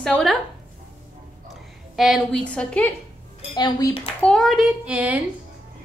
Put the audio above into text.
Soda, and we took it and we poured it in.